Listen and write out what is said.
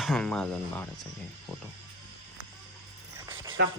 माझा आणि भाड्याचा घे फोटो.